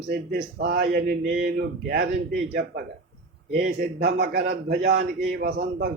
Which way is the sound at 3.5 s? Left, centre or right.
Right.